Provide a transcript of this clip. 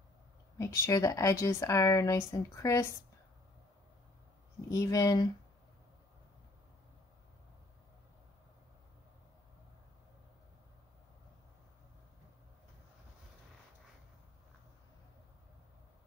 Make sure the edges are nice and crisp and even.